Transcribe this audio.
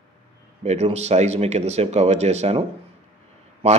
Bedroom size మీకు ఎంతసేపు cover చేశాను.